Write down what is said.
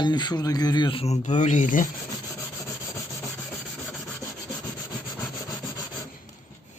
Şurada görüyorsunuz, böyleydi.